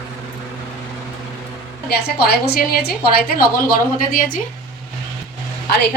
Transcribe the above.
গ্যাসে কড়াই বসিয়ে নিয়েছি, কড়াইতে লবণ গরম হতে দিয়েছি। আর এখানে।